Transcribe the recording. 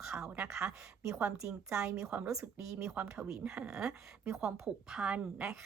เขานะคะ มีความจริงใจ มีความรู้สึกดี มีความถวิลหา มีความผูกพันนะ